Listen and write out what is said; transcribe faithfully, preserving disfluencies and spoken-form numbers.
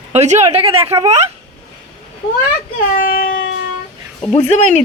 ওই যে ওটাকে দেখাবো, ও বুঝতে পারিনি।